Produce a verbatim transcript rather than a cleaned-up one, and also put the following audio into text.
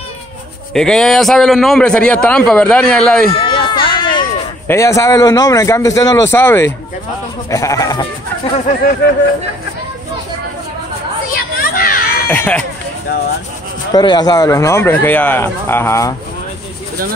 Es que ella ya sabe los nombres, sería trampa, ¿verdad, niña Gladys? Ella sabe. Ella sabe los nombres, en cambio usted no lo sabe. Pero ya sabe los nombres, que ya... Ajá.